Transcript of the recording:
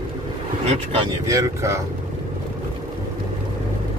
Rzeczka niewielka.